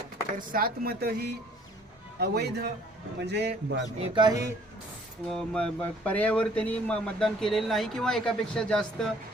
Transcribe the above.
तर 7 मतं ही अवैध, म्हणजे एकाही पर्यायावर त्यांनी मतदान केलेलं नाही किंवा एकापेक्षा जास्त.